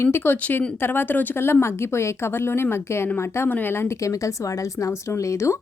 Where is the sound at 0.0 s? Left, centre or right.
Left.